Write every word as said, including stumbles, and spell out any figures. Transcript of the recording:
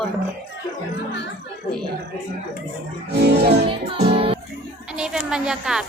นี่ อันนี้เป็นบรรยากาศ